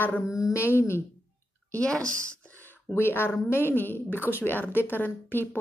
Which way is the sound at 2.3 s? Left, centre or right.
Left.